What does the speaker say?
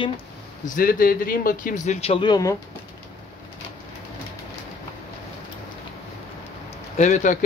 Zili değdireyim bakayım, zil çalıyor mu? Evet arkadaşlar.